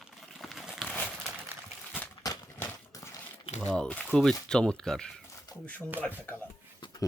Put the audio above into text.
Wow, খুবই চমৎকার। খুবই সুন্দর একটা কালার।